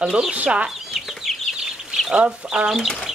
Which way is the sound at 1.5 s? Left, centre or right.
Centre.